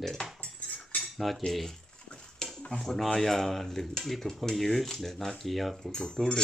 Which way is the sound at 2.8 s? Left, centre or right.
Centre.